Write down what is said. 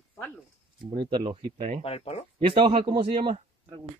Palo. Bonita la hojita, ¿eh? ¿Para el palo? ¿Y esta hoja cómo se llama?